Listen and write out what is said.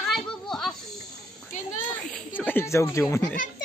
Joke jong.